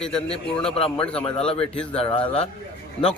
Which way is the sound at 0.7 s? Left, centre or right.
Left.